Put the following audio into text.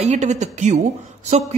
It with Q. So Q.